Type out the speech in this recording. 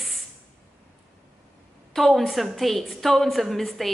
Tons of takes, tons of mistakes.